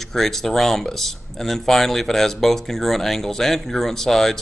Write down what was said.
Creates the rhombus. And then finally, if it has both congruent angles and congruent sides,